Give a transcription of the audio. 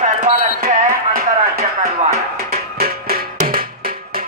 पहलवान अच्छे हैं, अंतर्राष्ट्रीय पहलवान है।